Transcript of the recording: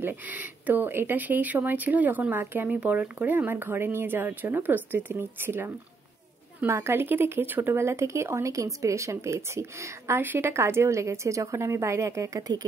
তো এটা সেই সময় ছিল যখন মাকে আমি বরণ করে আমার ঘরে নিয়ে যাওয়ার জন্য প্রস্তুতি নিচ্ছিলাম। মা কালীকে দেখে ছোটবেলা থেকেই অনেক ইন্সপিরেশন পেয়েছি, আর সেটা কাজেও লেগেছে যখন আমি বাইরে একা একা থেকে।